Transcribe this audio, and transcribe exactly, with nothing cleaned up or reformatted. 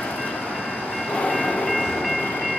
(no speech)